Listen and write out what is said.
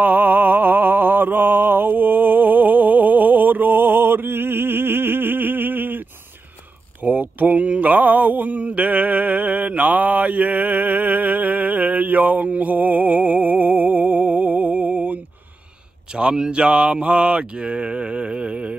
날아오르리. 폭풍 가운데 나의 영혼 잠잠하게.